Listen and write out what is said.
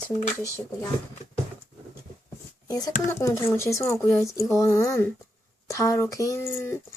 준비해 주시고요. 이 새콤달콤은 정말 죄송하고요. 이거는 바로 개인.